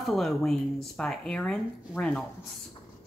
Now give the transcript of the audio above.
Buffalo Wings by Erin Reynolds.